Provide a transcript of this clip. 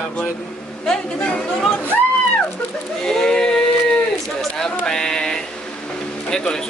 Apa itu? Kita turun. Yeay, sudah sampai. Tulis.